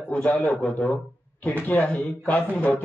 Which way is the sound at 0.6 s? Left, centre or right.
Centre.